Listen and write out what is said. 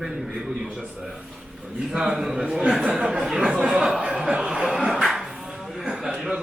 선배님 네 분이 오셨어요. 인사하는 거 일어서서. 자, 일어서.